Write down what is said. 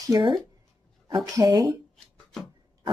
Here. Okay.